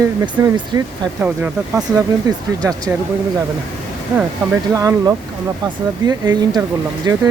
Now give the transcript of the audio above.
Maximum speed 5000, অর্থাৎ 5000 পর্যন্ত speed যাচ্ছে, এর উপরে কিন্তু যাবে না। হ্যাঁ, আমরা এটা আনলক, আমরা 5000 দিয়ে এই ইন্টার করলাম। যেহেতু।